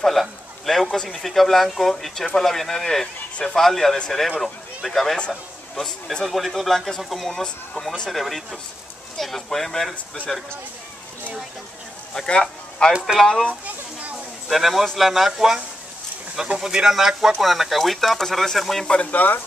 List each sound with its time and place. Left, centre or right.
0.0 s speech: centre
12.1 s speech: centre
13.0 s speech: centre
13.5 s a sound: right
14.5 s speech: centre
18.9 s speech: left
19.1 s speech: left